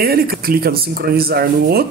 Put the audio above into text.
Ele, clica no sincronizar no outro.